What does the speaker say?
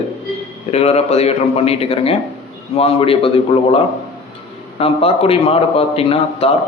ரெகுலராக பதிவேற்றம் பண்ணிகிட்டு இருக்கிறேங்க. வாங்க வீடியோ பதிவுக்குள்ளே போகலாம். நான் பார்க்கக்கூடிய மாடு பார்த்தீங்கன்னா தார்.